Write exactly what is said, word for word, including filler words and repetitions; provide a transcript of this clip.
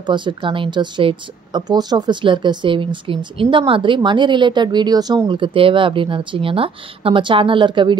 டெபாசிட்கான interest rates, post ஆஃபீஸில் இருக்க saving schemes, இந்த மாதிரி மணி ரிலேட்டட் வீடியோஸும் உங்களுக்கு தேவை அப்படின்னு நினச்சிங்கன்னா நம்ம சேனலில் இருக்க வீடியோ.